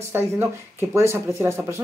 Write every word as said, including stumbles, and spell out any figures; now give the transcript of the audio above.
Está diciendo que puedes apreciar a esta persona.